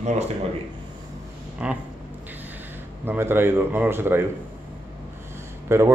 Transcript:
No los tengo aquí. No me los he traído. Pero bueno.